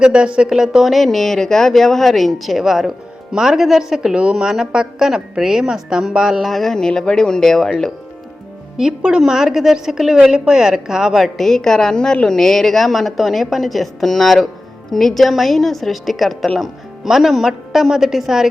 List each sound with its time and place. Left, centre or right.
0.0 s a woman's voice: centre
0.5 s a woman's voice: centre
6.4 s a woman's voice: centre
8.8 s a woman's voice: centre
11.3 s a woman's voice: centre